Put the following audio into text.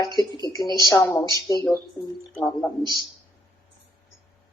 Kötü ki güneş almamış ve yosunluk bağlamış.